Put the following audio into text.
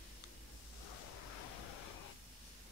(no speech)